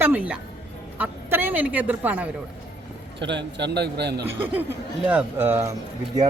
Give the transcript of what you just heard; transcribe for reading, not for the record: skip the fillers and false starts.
ഇഷ്ടമില്ല. അത്രയും എനിക്ക് എതിർപ്പാണ് അവരോട്. ചേട്ടന്റെ അഭിപ്രായം എന്താണ്? ഇല്ല, വിദ്യാർത്ഥി.